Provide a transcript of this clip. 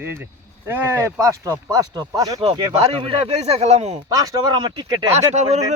এই যে। এই পাঁচটা পাঁচটা পাঁচটা বাড়ি বিড়া বেইসা খেলামু। পাঁচটা বার আমার টিকিট। পাঁচটা।